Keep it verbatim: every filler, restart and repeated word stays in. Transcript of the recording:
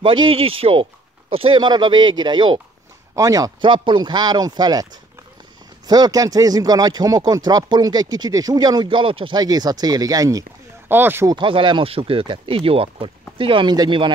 Vagy így is jó. A sző marad a végére, jó? Anya, trappolunk három felet. Fölkentrézünk a nagy homokon, trappolunk egy kicsit, és ugyanúgy galocs az egész a célig, ennyi. Alsót, haza lemossuk őket. Így jó akkor. Figyelj, mindegy, mi van.